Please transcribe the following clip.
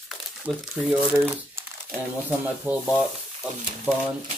With pre-orders and what's on my pull box, a bunch.